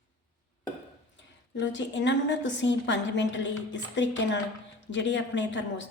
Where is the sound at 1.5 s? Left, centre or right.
Left.